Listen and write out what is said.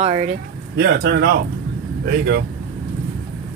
Hard. Yeah, turn it off. There you go.